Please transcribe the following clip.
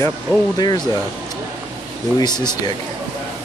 Yep. Oh, there's a Louis Sistek.